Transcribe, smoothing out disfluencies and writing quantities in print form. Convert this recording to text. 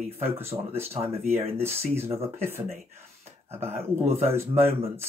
Focus on at this time of year in this season of Epiphany, about all of those moments.